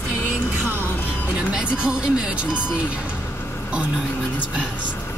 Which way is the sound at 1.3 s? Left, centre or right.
Centre.